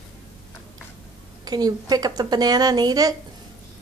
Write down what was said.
Can you pick up the banana and eat it?